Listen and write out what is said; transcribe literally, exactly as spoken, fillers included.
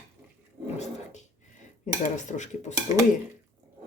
Ось такий. Він зараз трошки постоїть.